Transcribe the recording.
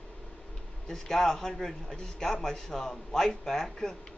Just got 100. I just got my life back.